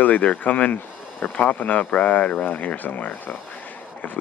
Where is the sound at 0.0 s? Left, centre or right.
Left.